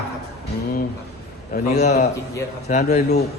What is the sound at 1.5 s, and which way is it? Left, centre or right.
Speech, left.